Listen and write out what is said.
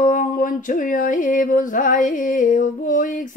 원추여이 부사이 우보익.